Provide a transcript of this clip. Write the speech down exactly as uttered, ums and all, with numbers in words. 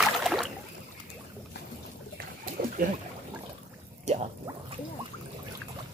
Trời.